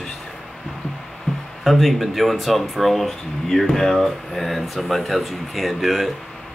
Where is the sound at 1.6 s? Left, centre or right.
Centre.